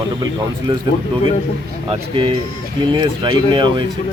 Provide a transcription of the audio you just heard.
Honourable কাউন্সিলার্সদের উদ্যোগে আজকে cleanliness drive নেওয়া হয়েছে।